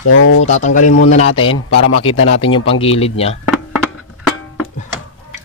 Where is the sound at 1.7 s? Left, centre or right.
Left.